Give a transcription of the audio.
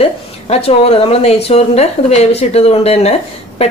ആ ചോറ് നമ്മൾ നെയ്ച്ചോറിന്റെ ഇത് വേവിച്ചിട്ടത് കൊണ്ട് തന്നെ.